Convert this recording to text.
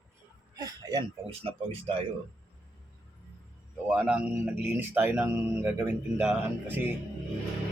Ayan, pawis na pawis tayo. Gawa ng naglinis tayo ng gagawin tindahan kasi.